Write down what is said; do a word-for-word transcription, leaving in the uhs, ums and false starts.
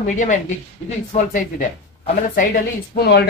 Medium and big. ಇದು small size ಇದೆ. ಆಮೇಲೆ ಸೈಡ್ ಅಲ್ಲಿ ಸ್ಪೂನ್ ಹೋಲ್ಡರ್.